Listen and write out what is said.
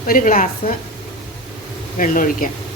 ഒരു ഗ്ലാസ് വെള്ളമൊഴിക്കാം.